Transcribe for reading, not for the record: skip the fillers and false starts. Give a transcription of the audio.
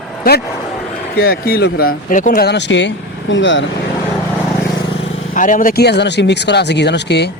ধ্যাৎ। কে কি লোকেরা? এটা কোন গাছ জানোস কি? কোন গার? আরে আমাদের কি আছে জানোস কি? মিক্স করা আছে কি জানোস কি?